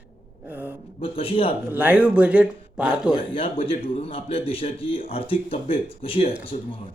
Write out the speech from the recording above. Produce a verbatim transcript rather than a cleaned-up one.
बरं, कशी आहे? लाईव्ह बजेट पाहतो आहे. या- या बजेटवरून आपल्या देशाची आर्थिक तब्येत कशी आहे असं तुम्हाला वाटतं?